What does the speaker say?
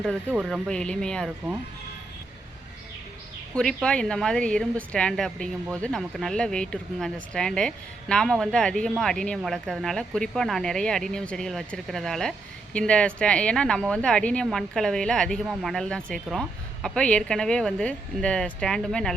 பண்ணுறதுக்கு ஒரு ரொம்ப எளிமையாக இருக்கும். குறிப்பாக இந்த மாதிரி இரும்பு ஸ்டாண்டு அப்படிங்கும்போது நமக்கு நல்ல வெயிட் இருக்குங்க அந்த ஸ்டாண்டு. நாம் வந்து அதிகமாக அடினியம் வளர்க்குறதுனால, குறிப்பாக நான் நிறைய அடினியம் செடிகள் வச்சுருக்கிறதால இந்த ஏன்னா நம்ம வந்து அடினியம் மண்கலவையில் அதிகமாக மணல் தான் சேர்க்குறோம். அப்போ ஏற்கனவே வந்து இந்த ஸ்டாண்டுமே நல்லா.